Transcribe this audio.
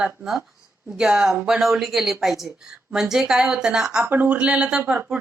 बनवली गेली पाहिजे. म्हणजे काय होतं ना, आपण उरलेलं तर भरपूर.